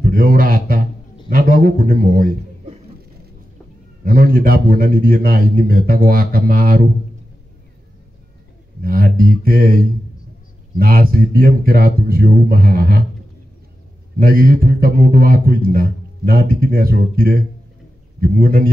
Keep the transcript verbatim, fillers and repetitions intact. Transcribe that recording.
Tũrĩ o ũrata na andũ a gũkũ nĩ moĩ, na no niĩ ndamuonanirie na aini metagwo Akamaru na D K na C D M kĩratũ ũcio uma haha, na gĩgĩtuĩka mũndũ wa kũina, na Ndiki nĩ acokire ngĩmuonania.